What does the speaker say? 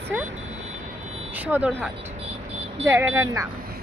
সদরহাট জায়গাটার নাম।